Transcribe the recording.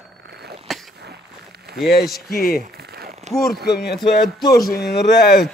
И очки. Куртка мне твоя тоже не нравится.